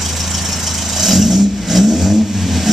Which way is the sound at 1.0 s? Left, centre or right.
Centre.